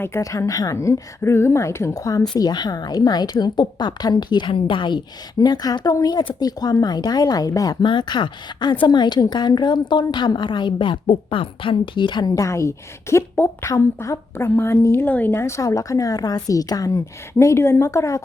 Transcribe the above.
กระทันหัน หรือหมายถึงความเสียหาย หมายถึงปุบปับทันทีทันใดนะคะ ตรงนี้อาจจะตีความหมายได้หลายแบบมากค่ะ อาจจะหมายถึงการเริ่มต้นทำอะไรแบบปุบปับทันทีทันใด คิดปุ๊บทำปั๊บประมาณนี้เลยนะ ชาวลัคนาราศีกัน ในเดือนมกรา